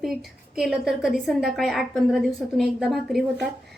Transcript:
पीठ केलं तर कधी संध्याकाळी 8-15 दिवसातून एकदा भाकरी होतात.